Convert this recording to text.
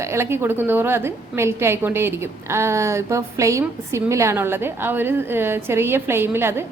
ഇളക്കി കൊടുക്കുന്തോറും അത് മെൽറ്റ് ആയിക്കൊണ്ടേയിരിക്കും. ഇപ്പോൾ ഫ്ലെയിം സിമ്മിലാണുള്ളത്. ആ ഒരു ചെറിയ ഫ്ലെയിമിൽ അത്